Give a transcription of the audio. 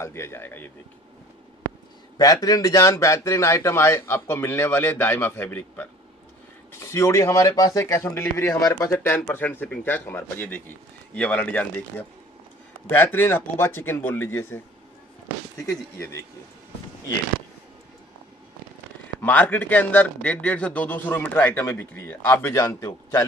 दिया जाएगा। ये देखिए बेहतरीन डिजाइन, बेहतरीन आइटम आए आपको मिलने वाले दाइमा फैब्रिक पर। सीओडी हमारे पास है, cash on delivery हमारे पास है, 10% शिपिंग चार्ज हमारे पास। ये देखिए ये वाला डिजाइन देखिए आप, बेहतरीन हकूबा चिकन बोल लीजिए इसे, ठीक है जी। ये देखिए, ये मार्केट के अंदर 150-150 से 200-200 मीटर आइटम में बिक्री है, आप भी जानते हो।